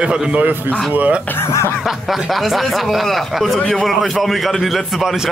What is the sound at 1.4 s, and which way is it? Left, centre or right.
Speech, left.